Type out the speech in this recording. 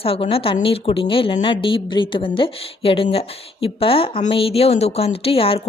ஆகும்னா தண்ணீர் குடிங்க, இல்லைன்னா டீப் ப்ரீத் வந்து எடுங்க. இப்போ அமைதியாக வந்து உட்காந்துட்டு யார்